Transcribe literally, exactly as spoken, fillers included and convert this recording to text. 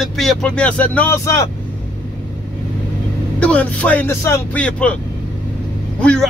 People, me I said, no, sir. The man find the song, people. We were